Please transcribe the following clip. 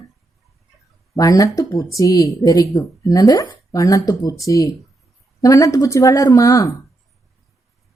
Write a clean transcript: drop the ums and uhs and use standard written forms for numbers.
வண்ணத்து பூச்சி. Very good. என்னது? வண்ணத்து பூச்சி. இந்த வண்ணத்து பூச்சி வளருமா?